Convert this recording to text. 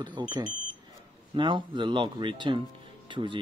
Put OK. Now the lock return to the